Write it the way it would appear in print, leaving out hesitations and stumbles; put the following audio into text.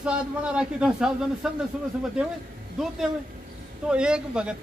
प्रसाद बना राखी तो साहब ने सबने सुबह सुबह देवे, दूध देवे। तो एक भगत।